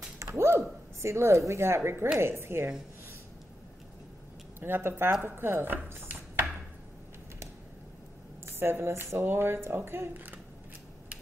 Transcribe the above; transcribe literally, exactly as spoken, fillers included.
Woo! See, look, we got regrets here. We got the Five of Cups. Seven of Swords. Okay.